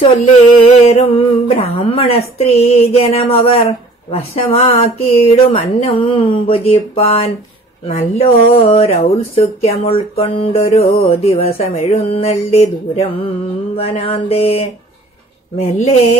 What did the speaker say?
ചൊല്ലേറും ബ്രാഹ്മണ സ്ത്രീജനമവർ വശമാക്കിയിടുമന്നം ഭുജിപ്പാൻ നല്ലോരൗത്സുക്യമുൾക്കൊണ്ടൊരു ദിവസമെഴുന്നള്ളി ദൂരം വനാന്തേ. മെല്ലെ.